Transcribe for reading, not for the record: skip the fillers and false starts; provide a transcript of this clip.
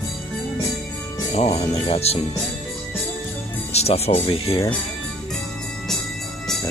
Oh, and they got some stuff over here.